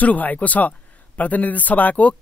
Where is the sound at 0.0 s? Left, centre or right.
Left.